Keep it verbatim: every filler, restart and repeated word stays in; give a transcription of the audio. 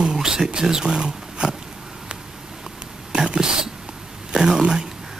Oral sex as well. But that was, you know what I mean?